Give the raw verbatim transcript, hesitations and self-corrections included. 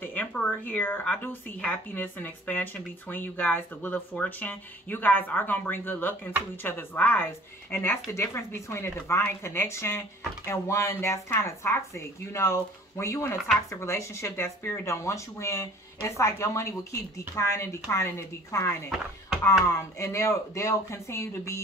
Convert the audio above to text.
The Emperor here, I do see happiness and expansion between you guys. The Wheel of Fortune. You guys are gonna bring good luck into each other's lives. And that's the difference between a divine connection and one that's kind of toxic. You know, when you in a toxic relationship that spirit don't want you in, it's like your money will keep declining, declining, and declining. Um, and they'll, they'll continue to be